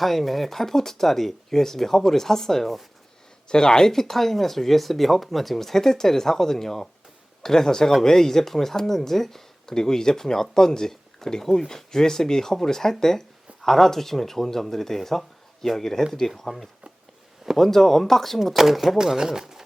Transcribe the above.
타임에 8포트짜리 USB 허브를 샀어요. 제가 IP타임에서 USB 허브만 지금 3대째를 사거든요. 그래서 제가 왜 이 제품을 샀는지, 그리고 이 제품이 어떤지, 그리고 USB 허브를 살 때 알아두시면 좋은 점들에 대해서 이야기를 해드리려고 합니다. 먼저 언박싱부터 이렇게 해보면은